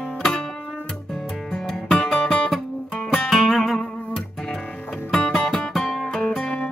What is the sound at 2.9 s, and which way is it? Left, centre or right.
Music, centre.